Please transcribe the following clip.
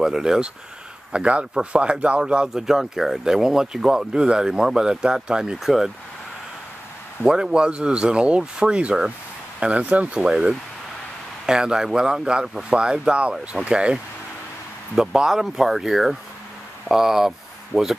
What it is. I got it for $5 out of the junkyard. They won't let you go out and do that anymore, but at that time you could. What it was is an old freezer, and it's insulated, and I went out and got it for $5, okay? The bottom part here was a